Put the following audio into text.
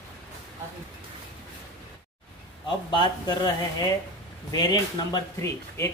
अब बात कर रहे हैं वेरिएंट नंबर 3। एक।